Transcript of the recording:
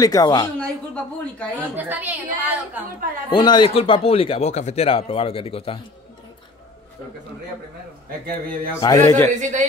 Va. Sí, una disculpa pública ahí. Está bien enojado, Camo. Una disculpa pública. Vos, cafetera, va a probar lo que rico está. Pero que sonría primero. Es que Ay, es que...